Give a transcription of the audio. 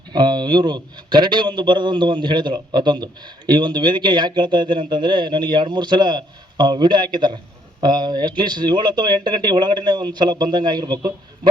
ಇವರು ಕರಡಿ ಒಂದು ಬರೋದೊಂದು ಒಂದು ಹೇಳಿದರು. ಅದೊಂದು ಈ ಒಂದು ವೇದಿಕೆ ಯಾಕೆ ಹೇಳ್ತಾ ಇದ್ದೀನಿ ಅಂತಂದರೆ, ನನಗೆ 2-3 ಸಲ ವಿಡಿಯೋ ಹಾಕಿದ್ದಾರೆ. ಅಟ್ಲೀಸ್ಟ್ 7 ಅಥವಾ 8 ಗಂಟೆಗೆ ಒಳಗಡೆನೆ ಒಂದು ಸಲ ಬಂದಂಗೆ ಆಗಿರ್ಬೇಕು.